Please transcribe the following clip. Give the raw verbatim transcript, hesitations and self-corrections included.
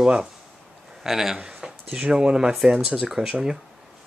A while. I know. Did you know one of my fans has a crush on you?